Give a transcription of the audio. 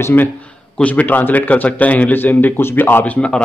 इसमें कुछ भी ट्रांसलेट कर सकते हैं, इंग्लिश हिंदी कुछ भी आप इसमें।